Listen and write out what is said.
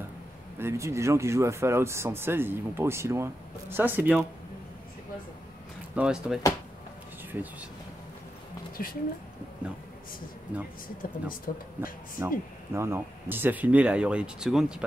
D'habitude, les gens qui jouent à Fallout 76, ils vont pas aussi loin. Ça, c'est bien. C'est quoi ça? Non, laisse tomber. Qu'est-ce que tu fais, tu sais? Tu filmes là? Non. Si. Non. Non. Si, t'as pas mis stop. Non. Si. Non. Non, non. Si ça filmait là, il y aurait des petites secondes qui passent.